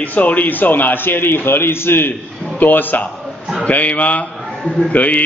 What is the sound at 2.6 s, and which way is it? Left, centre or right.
A man's voice, left.